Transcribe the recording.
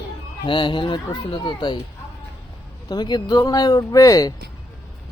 হ্যাঁ, হেলমেট পরছিল তো তাই। তুমি কি দোলনায় উঠবে?